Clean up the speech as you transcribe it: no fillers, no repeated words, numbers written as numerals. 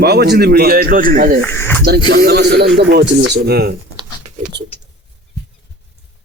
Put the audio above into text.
బాగా వచ్చింది ఇప్పుడు ఎట్లా వచ్చింది? అదే దానికి పెరుగుదల ఇంకా బాగా వచ్చింది అసలు.